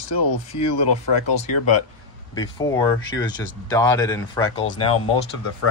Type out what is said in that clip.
Still a few little freckles here, but before she was just dotted in freckles. Now most of the freckles.